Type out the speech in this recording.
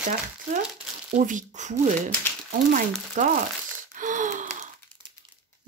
Dachte. Oh, wie cool. Oh mein Gott.